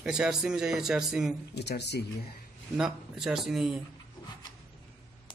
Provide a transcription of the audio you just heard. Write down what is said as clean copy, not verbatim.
HRC में जाइए, HRC में। HRC ही है। ना, HRC नहीं है।